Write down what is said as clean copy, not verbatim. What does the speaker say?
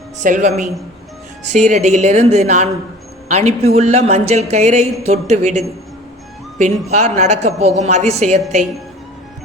செல்வமே, சீரடியிலிருந்து நான் அனுப்பியுள்ள மஞ்சள் கயிறை தொட்டுவிடு. பின்பார் நடக்கப் போகும் அதிசயத்தை.